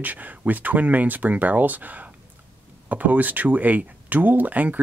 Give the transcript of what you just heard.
With twin mainspring barrels, opposed to a dual anchor.